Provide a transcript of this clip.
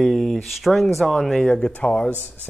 The strings on the guitars